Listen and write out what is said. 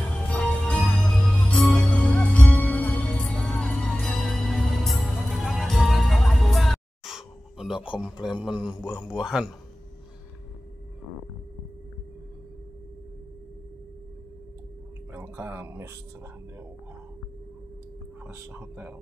Ada komplemen buah-buahan. Welcome Mr. Fast Hotel.